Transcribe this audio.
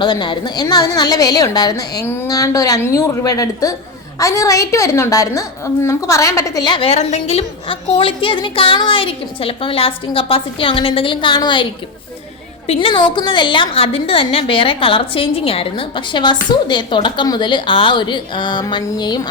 തന്നെയായിരുന്നു. എന്നാൽ അതിന് നല്ല വിലയുണ്ടായിരുന്നു. എങ്ങാണ്ട് ഒരു 500 രൂപയുടെ അടുത്ത് അതിന് റേറ്റ് വരുന്നുണ്ടായിരുന്നു. നമുക്ക് പറയാൻ പറ്റത്തില്ല, വേറെ എന്തെങ്കിലും ക്വാളിറ്റി അതിന് കാണുമായിരിക്കും, ചിലപ്പം ലാസ്റ്റിംഗ് കപ്പാസിറ്റിയോ അങ്ങനെ എന്തെങ്കിലും കാണുമായിരിക്കും. പിന്നെ നോക്കുന്നതെല്ലാം അതിന്റെ തന്നെ വേറെ കളർ ചേഞ്ചിങ് ആയിരുന്നു. പക്ഷേ വസു ദേ തുടക്കം മുതൽ ആ ഒരു മഞ്ഞയും.